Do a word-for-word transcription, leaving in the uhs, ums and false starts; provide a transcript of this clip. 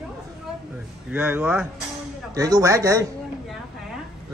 Ghê quá. Chị cũng khỏe chị? Dạ khỏe.